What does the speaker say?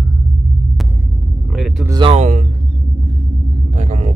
Made it to the zone. I think I'm gonna